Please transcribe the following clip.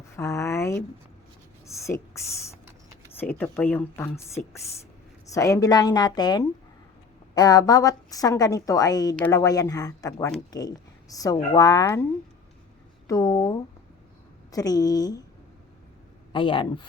5, 6. So, ito po yung pang 6. So, ayan, bilangin natin. Bawat isang ganito ay dalawa yan ha, tag 1K. So, 1, 2, 3, ayan,